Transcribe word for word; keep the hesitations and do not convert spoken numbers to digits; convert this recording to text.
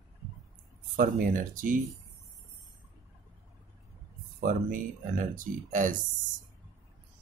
Fermi energy Fermi energy as.